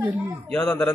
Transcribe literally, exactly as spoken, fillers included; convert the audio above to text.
या अंदर।